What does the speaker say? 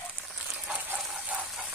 (no speech)